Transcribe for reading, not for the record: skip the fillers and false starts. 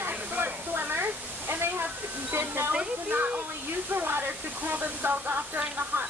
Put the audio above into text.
Excellent swimmers, and they have been known to not only use the water to cool themselves off during the hot